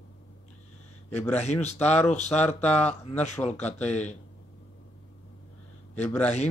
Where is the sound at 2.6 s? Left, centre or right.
Centre.